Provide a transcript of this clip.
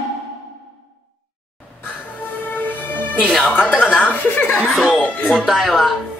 みんな分かったかな？そう、答えは。